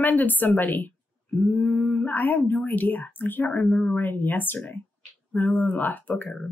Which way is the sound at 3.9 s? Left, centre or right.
Left.